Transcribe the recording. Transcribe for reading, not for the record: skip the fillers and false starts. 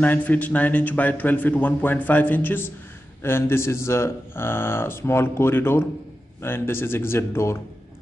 9 feet 9 inch by 12 feet 1.5 inches, and this is a small corridor, and this is exit door.